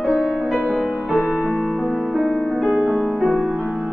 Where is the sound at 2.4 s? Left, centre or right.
Centre.